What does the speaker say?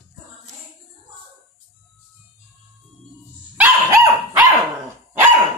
Come on,